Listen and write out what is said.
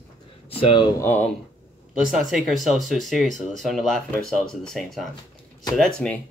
So, let's not take ourselves so seriously. Let's learn to laugh at ourselves at the same time. So that's me.